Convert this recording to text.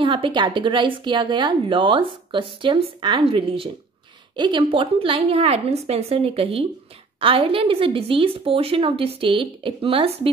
यहाँ पे कैटेगराइज किया गया, laws, customs and religion. एक इंपॉर्टेंट लाइन यहाँ एडमंड स्पेंसर ने कही, Ireland is a diseased portion of the state, it must be